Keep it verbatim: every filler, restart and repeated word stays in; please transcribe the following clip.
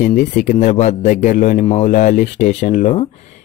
సికింద్రాబాద్ దగ్గరలోని మౌలాలి స్టేషన్లో.